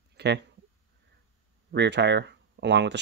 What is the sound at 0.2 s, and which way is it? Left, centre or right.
Speech, right.